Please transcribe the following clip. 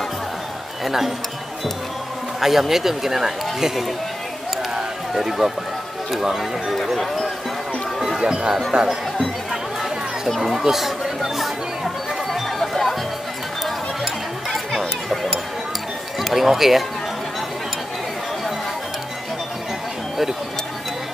Enak ya. Ayamnya itu yang bikin enak ya. Dari bapak. Wanginya boleh loh. Dari Jakarta loh. Sebungkus. Mantap emang. Paling oke ya. Aduh.